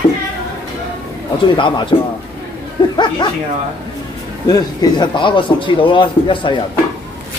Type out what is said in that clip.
我中意打麻雀啊！以前係嘛？其實打過10次到啦，一世人。